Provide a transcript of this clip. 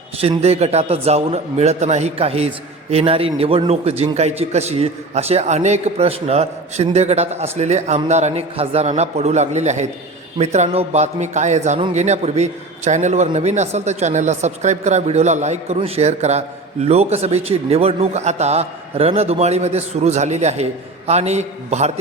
शिंदे गटात जाऊन मिळत नाही काहीच, येणारी निवडणूक जिंकायची कशी, असे अनेक प्रश्न शिंदे गटात असलेले आमदार आणि खासदारांना पडू लागलेले आहेत. मित्रांनो, बातमी काय आहे जाणून घेण्यापूर्वी चॅनलवर नवीन असाल तर चॅनलला सबस्क्राईब करा, व्हिडिओला लाईक करून शेअर करा. लोकसभेची निवडणूक आता रणधुमाळीमध्ये सुरू झालेली आहे आणि भारतीय